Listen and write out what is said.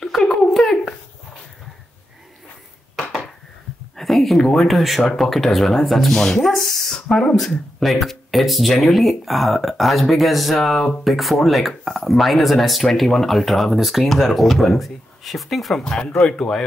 Look how compact. I think you can go into a shirt pocket as well. It's that small. Yes, आराम से. Like, it's genuinely as big as a big phone. Like, mine is an S21 Ultra. When the screens are open. See, shifting from Android to